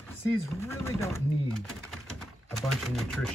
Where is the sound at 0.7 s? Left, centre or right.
Centre.